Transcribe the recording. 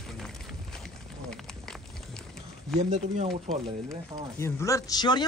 Yemda turgan qo'chqorlar, Elbek. Yem bular tish yorgan.